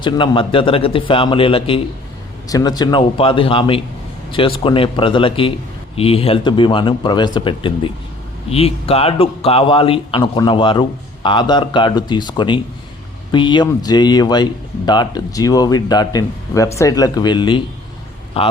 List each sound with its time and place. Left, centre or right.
0.0 s a man's voice: left